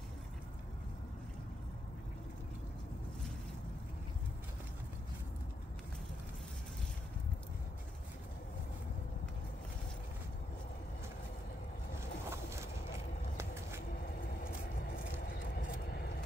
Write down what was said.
(no speech)